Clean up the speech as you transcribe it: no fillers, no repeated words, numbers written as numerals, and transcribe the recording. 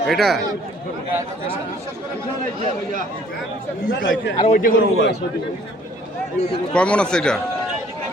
এটা আর ওইটা করবো। কয় মন আছে এটা?